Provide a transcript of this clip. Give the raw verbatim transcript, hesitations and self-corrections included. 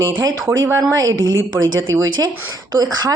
નહીં થાય, થોડી વારમાં એ ઢીલી પડી જતી હોય છે. તો એ ખાસ.